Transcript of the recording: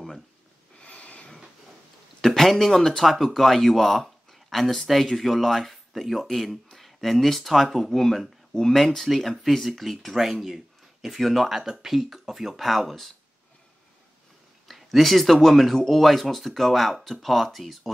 Woman. Depending on the type of guy you are and the stage of your life that you're in, then this type of woman will mentally and physically drain you if you're not at the peak of your powers. This is the woman who always wants to go out to parties or